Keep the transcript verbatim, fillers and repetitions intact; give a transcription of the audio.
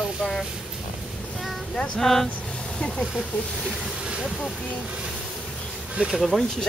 Daar schat. De poepie. Lekkere wandjes.